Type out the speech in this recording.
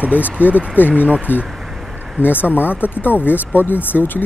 Da esquerda que terminam aqui nessa mata, que talvez podem ser utilizadas.